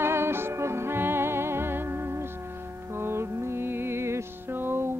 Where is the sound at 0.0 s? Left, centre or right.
Right.